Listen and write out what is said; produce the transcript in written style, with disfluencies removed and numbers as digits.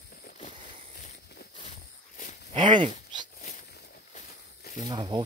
É, nego. Na volta.